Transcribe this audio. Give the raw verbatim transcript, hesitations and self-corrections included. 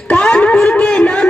कानपुर के नाना।